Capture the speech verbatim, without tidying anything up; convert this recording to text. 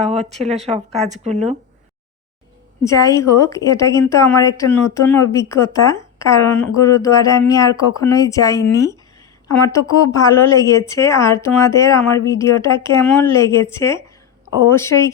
হচ্ছিল সব কাজগুলো। যাই হোক, এটা কিন্তু আমার একটা নতুন অভিজ্ঞতা, কারণ গুরুদুয়ারে আমি আর কখনোই যাইনি। আমার তো খুব ভালো লেগেছে। আর তোমাদের আমার ভিডিওটা কেমন লেগেছে অবশ্যই।